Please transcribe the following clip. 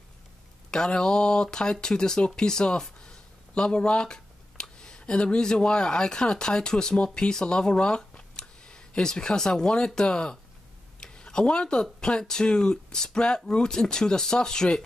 Got it all tied to this little piece of lava rock. And the reason why I kind of tied to a small piece of lava rock is because I wanted the plant to spread roots into the substrate.